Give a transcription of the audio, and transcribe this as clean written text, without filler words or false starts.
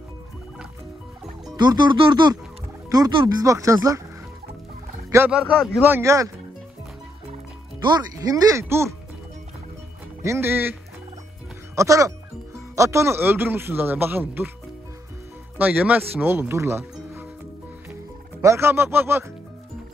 Dur dur dur dur. Dur dur, biz bakacağız lan. Gel Berkan, yılan gel. Dur hindi dur. Hindi. At onu. At onu, öldürmüşsün zaten, bakalım dur. Lan yemezsin oğlum, dur lan. Berkan bak bak bak.